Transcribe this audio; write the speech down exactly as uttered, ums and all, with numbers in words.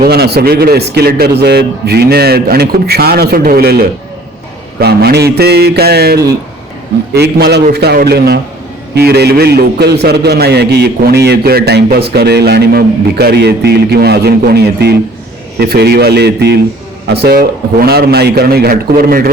बघा ना, सगळीकडे एस्केलेटर्स आहेत, जिने आहेत आणि खूप छान असं ठेवलेलं आहे काम. आणि इथे काय एक मला गोष्ट आवडली ना की रेल्वे लोकल सारखं नाही आहे की कोणी येतोय, टाइमपास करेल आणि मग भिकारी येतील किंवा अजून कोणी येतील, ते फेरीवाले येतील, असं होणार नाही. कारण घाटकोपर मेट्रो.